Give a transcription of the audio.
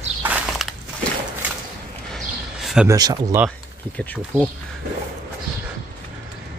فما شاء الله كي كتشوفوا.